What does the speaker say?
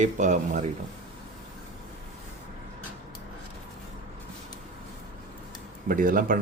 மாறிடும். பட் இதெல்லாம்.